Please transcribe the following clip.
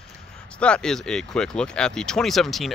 So that is a quick look at the 2017